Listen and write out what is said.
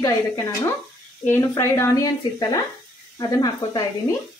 ಈಗ ಇದಕ್ಕೆ ನಾನು ಏನು ಫ್ರೈಡ್ ಆನಿಯನ್ಸ್ ಇತ್ತಲ್ಲ ಅದನ್ನು ಹಾಕೋತಾ ಇದ್ದೀನಿ.